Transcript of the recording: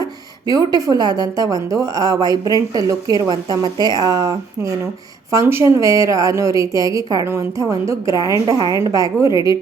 Beautiful ಆದಂಥ ಒಂದು vibrant look ಇರುವಂಥ ಮತ್ತು ಏನು ಫಂಕ್ಷನ್ ವೇರ್ ಅನ್ನೋ ರೀತಿಯಾಗಿ ಕಾಣುವಂಥ ಒಂದು grand hand bag ready.